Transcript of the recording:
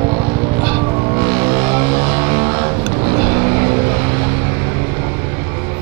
(no speech)